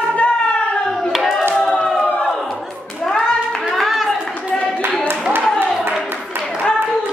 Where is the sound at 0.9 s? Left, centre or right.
Centre.